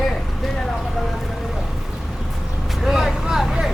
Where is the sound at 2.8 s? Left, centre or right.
Centre.